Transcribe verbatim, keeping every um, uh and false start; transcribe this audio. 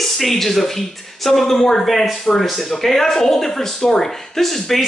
Stages of heat, some of the more advanced furnaces, okay? That's a whole different story. This is based